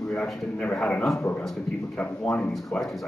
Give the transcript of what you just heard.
We actually never had enough programs because people kept wanting these collector's